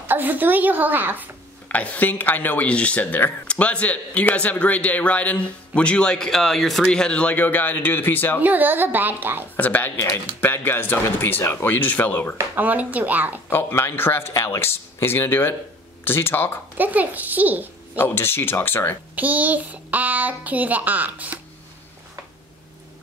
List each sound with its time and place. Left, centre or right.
0.0 s a child's voice: right
1.7 s speech: left
8.4 s a child's voice: right
9.6 s speech: left
12.5 s a child's voice: right
13.5 s speech: left
16.7 s a child's voice: right
17.9 s speech: left
19.1 s a child's voice: right